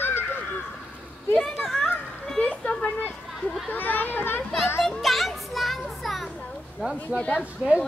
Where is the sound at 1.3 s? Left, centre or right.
Centre.